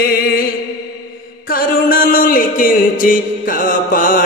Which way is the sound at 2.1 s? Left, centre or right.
Left.